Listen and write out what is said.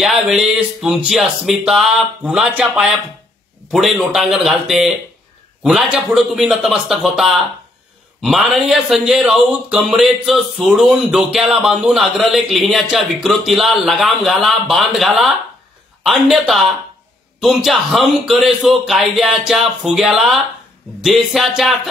त्यावेळेस तुमची अस्मिता कुणाच्या पाया पुढे लोटांगण घालते, कुणाच्या पुढे तुम्ही नतमस्तक होता? माननीय संजय राऊत, कमरेचं सोडून डोक्याला बांधून अग्रलेख लिहिण्याच्या विकृतीला लगाम घाला, बांध घाला, अन्यथा तुमच्या हम करेसो कायद्याच्या फुग्याला देशाच्या.